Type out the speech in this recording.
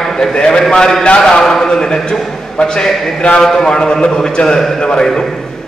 ദേവന്മാരില്ലാതാവണമെന്ന് നിനച്ചു, പക്ഷേ നിദ്രാവത്വമാണ് വന്ന് ഭവിച്ചത് എന്ന് പറയുന്നു.